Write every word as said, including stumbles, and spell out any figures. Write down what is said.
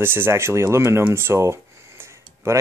This is actually aluminum, so, but I